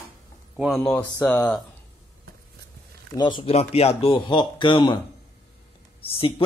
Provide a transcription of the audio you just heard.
Com a nosso grampeador Hokama.